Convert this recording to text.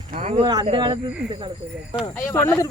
அந்த காலத்துல இந்த காலத்துல. சொன்னது.